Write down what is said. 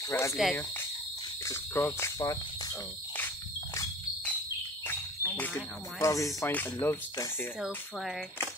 What's that? Here. It's a crab spot. Oh. You could probably find a lobster here. So far.